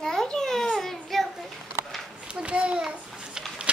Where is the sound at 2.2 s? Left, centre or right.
Right.